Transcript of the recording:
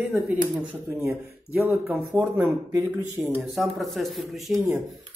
На переднем шатуне делают комфортным переключение. Сам процесс переключения.